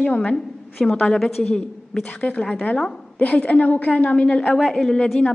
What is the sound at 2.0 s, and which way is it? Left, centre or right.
A woman's voice, left.